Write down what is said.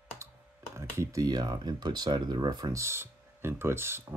I keep the input side of the reference inputs